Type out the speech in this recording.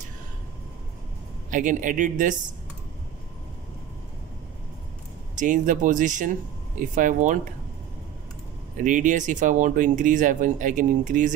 I can edit this, change the position if I want, radius if I want to increase, I can increase.